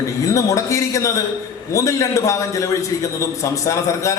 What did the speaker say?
ഇന്ന് മുടക്കിയിരിക്കുന്നത് 2/3 ഭാഗം ചെലവഴിച്ചിരിക്കുന്നതും സംസ്ഥാന സർക്കാർ.